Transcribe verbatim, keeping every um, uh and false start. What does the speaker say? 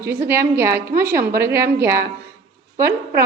पंचवीस ग्रॅम घ्या किंवा शंभर ग्रॅम घ्या, पण.